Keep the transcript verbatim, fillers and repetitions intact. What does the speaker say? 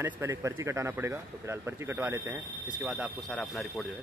आने से पहले एक पर्ची कटाना पड़ेगा, तो फिलहाल पर्ची कटवा लेते हैं। इसके बाद आपको सारा अपना रिपोर्ट जो है।